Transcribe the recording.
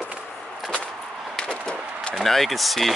And now you can see